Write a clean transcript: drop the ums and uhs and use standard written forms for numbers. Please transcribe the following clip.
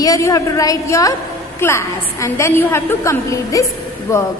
Here you have to write your class and then you have to complete this work.